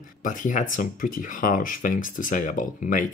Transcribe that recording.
But he had some pretty harsh things to say about Make.